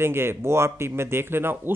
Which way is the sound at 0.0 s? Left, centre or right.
Right.